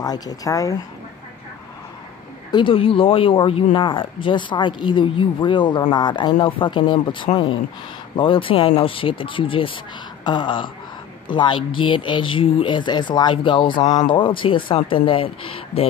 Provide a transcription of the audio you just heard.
Like it, okay? Either you loyal or you not. Just like either you real or not. Ain't no fucking in between. Loyalty ain't no shit that you just like get as life goes on. Loyalty is something that